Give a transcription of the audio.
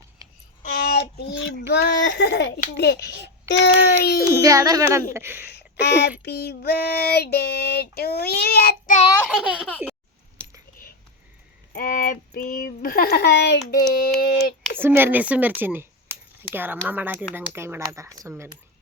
Happy birthday to you. ಬೇಡ ಬೇಡ ಅಂತ. Happy birthday to you ಅತ್ತ. Happy birthday. ಸುಮ್ಮೆರ್ನಿ, ಸುಮ್ಮೆರ್ ಚಿನ್ನಿ. ಆಕೆ ಅವ್ರ ಅಮ್ಮ ಮಾಡತ್ತಿದ್ದಂಗೆ ಕೈ ಮಾಡತ್ತಾರ. ಸುಮ್ಮೆರ್ನಿ.